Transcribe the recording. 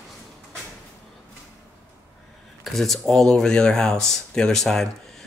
Because it's all over the other house, the other side.